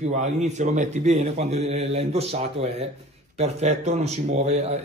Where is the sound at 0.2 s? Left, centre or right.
Right.